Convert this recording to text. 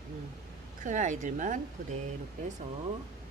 큰 아이들만 그대로 빼서.